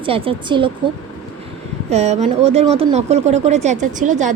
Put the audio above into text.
চেঁচাচ্ছিল খুব, মানে ওদের মতো নকল করে করে চেঁচাচ্ছিল, যার।